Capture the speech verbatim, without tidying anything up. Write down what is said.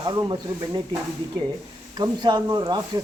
ಹಾಲು ಮೊಸರು ಬೆಣ್ಣೆ ತಿಂದಿದ್ದಕ್ಕೆ ಕಂಸ ಅನ್ನೋ ರಾಕ್ಷಸ.